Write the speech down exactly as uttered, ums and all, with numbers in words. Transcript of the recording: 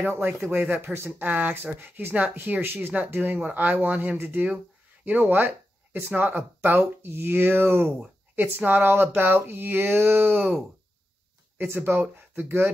Don't like the way that person acts, or he's not, he or she's not doing what I want him to do. You know what? It's not about you. It's not all about you. It's about the good.